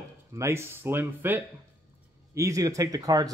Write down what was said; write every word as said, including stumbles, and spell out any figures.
Nice slim fit. Easy to take the cards.